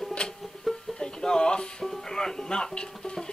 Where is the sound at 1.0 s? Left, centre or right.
Centre.